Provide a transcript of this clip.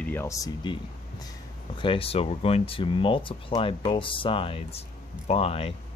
the LCD. Okay, so we're going to multiply both sides by